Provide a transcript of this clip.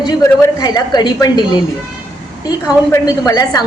बरोबर खायला कढी पण दिलेली आहे, ती खाऊन पण मी तुम्हाला सांग.